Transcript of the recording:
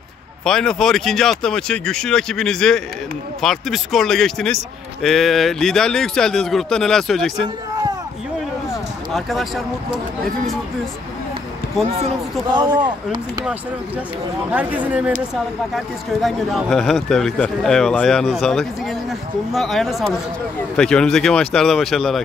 Final Four ikinci hafta maçı, güçlü rakibinizi farklı bir skorla geçtiniz. Liderliğe yükseldiniz grupta, neler söyleyeceksin? İyi oynuyoruz. Arkadaşlar mutlu. Hepimiz mutluyuz. Kondisyonumuzu toparladık. Önümüzdeki maçlara bakacağız. Herkesin emeğine sağlık. Bak herkes köyden geliyor abi. Tebrikler. Eyvallah, ayağınıza sağlık. Herkesin eline, koluna, ayağına sağlık. Peki önümüzdeki maçlarda başarılar.